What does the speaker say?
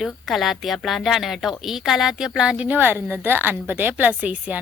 ഒരു calathea plant ആണ് കേട്ടോ. ഈ കലാത്തിയ പ്ലാന്റിന് വരുന്നത് 50 പ്ലസ് CC ആണ്.